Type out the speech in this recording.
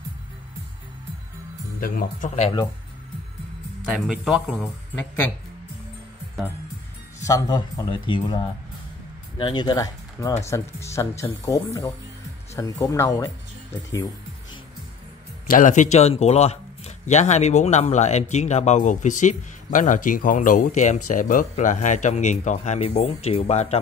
Đường mộc rất đẹp luôn, tem mới toát luôn, nét căng. Xanh thôi, còn đời thiệu là nó như thế này, nó là xanh xanh xanh cốm đấy các bác, xanh cốm nâu đấy, đời thiệu. Đây là phía trên của loa. Giá 24 năm là em Chiến đã bao gồm phí ship. Bác nào chuyển khoản đủ thì em sẽ bớt là 200.000, còn 24 triệu 300.